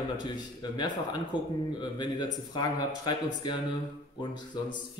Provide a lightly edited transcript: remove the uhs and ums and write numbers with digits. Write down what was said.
Natürlich mehrfach angucken. Wenn ihr dazu Fragen habt, schreibt uns gerne und sonst.